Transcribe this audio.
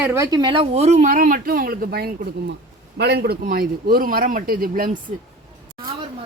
ரூபாய்க்கு மேலே ஒரு மரம் மட்டும் உங்களுக்கு பயன் கொடுக்குமா, பலன் கொடுக்குமா? இது ஒரு மரம் மட்டும். இது பிளம்ஸு.